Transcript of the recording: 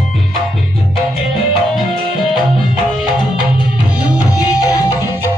Rugi.